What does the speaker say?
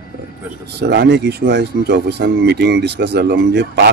Request करता. Sir, आनी एक इशू आयज तुमच्या ऑफिसान मिटींग डिस्कस जालो म्हणजे पार्क.